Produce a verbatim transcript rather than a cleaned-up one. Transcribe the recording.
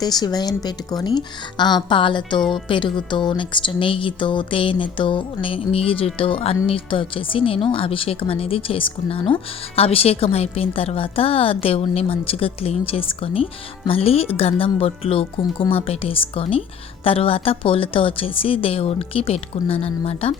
శివయ్యని పెట్టుకొని పాలతో, పెరుగుతో, నెక్స్ట్ నెయ్యితో, తేనెతో, నీరుతో, అన్నిటితో వచ్చేసి నేను అభిషేకం అనేది చేసుకున్నాను. అభిషేకం అయిపోయిన తర్వాత దేవుణ్ణి మంచిగా క్లీన్ చేసుకొని మళ్ళీ గంధం బొట్లు, కుంకుమ పెట్టేసుకొని తర్వాత పూలతో వచ్చేసి దేవునికి పెట్టుకున్నాను అనమాట.